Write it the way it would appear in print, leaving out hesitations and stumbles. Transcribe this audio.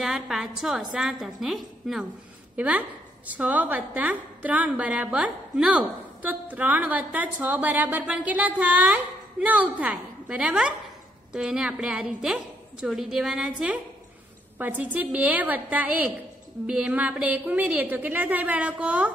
4, 5, 6, 7, 8 ને 9. એવા 6 વત્તા 3 બરાબર 9. તો 3 વત્તા 6 બરાબર પણ કેટલા થાય? 9 થાય, બરાબર? તો એને આપણે આ રીતે જોડી દેવાના છે. પછી છે 2 વત્તા 1. 2માં આપણે 1 ઉમેરીએ તો કેટલા થાય બાળકો?